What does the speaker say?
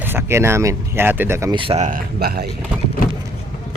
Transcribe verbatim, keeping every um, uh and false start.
Sakyan namin. Ihatid na kami sa bahay.